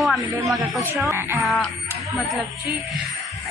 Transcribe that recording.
हामीले मगाएको छ, मतलब चाहिँ।